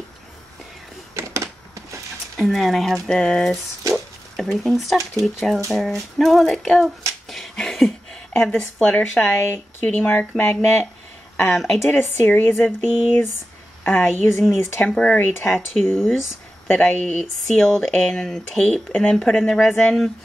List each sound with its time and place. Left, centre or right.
1.1 s a sound: right
2.3 s a sound: centre
8.4 s speech: centre
9.4 s speech: left
10.4 s speech: left
11.4 s a sound: centre
11.9 s speech: left
12.6 s speech: centre
14.1 s speech: left
14.8 s speech: centre
15.4 s a sound: centre
16.6 s speech: centre